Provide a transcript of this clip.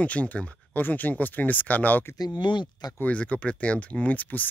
Juntinho, turma. Vamos juntinho construindo esse canal que tem muita coisa que eu pretendo e muitos possíveis.